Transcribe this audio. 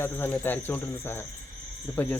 സമയത്ത് അരച്ചുകൊണ്ടിരുന്ന സാധനം ഇതിപ്പോൾ